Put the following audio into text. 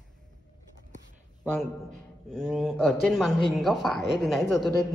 Vâng, ở trên màn hình góc phải ấy, thì nãy giờ tôi đã.